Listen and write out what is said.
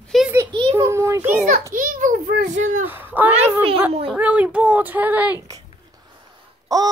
He's the evil. Oh my God. He's the evil version of my family. I have a really bad headache.